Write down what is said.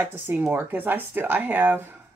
Like to see more because I have.